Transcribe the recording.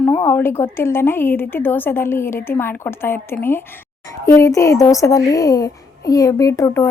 ಅವಳಿಗೆ ಗೊತ್ತಿಲ್ಲದೇ ಈ ರೀತಿ ದೋಸೆದಲ್ಲಿ ಈ ರೀತಿ ಮಾಡಿಕೊಡ್ತಾ ಇರ್ತೀನಿ. ಈ ರೀತಿ ದೋಸೆದಲ್ಲಿ ಈ ಬೀಟ್ರೂಟು.